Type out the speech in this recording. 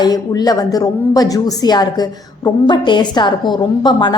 உள்ளே வந்து ரொம்ப ஜூஸியாக இருக்குது, ரொம்ப டேஸ்ட்டாக இருக்கும், ரொம்ப.